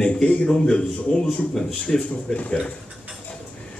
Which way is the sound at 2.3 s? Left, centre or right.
Left.